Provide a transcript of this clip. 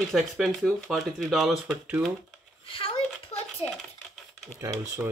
It's expensive, $43 for two. How we put it? Okay, I will show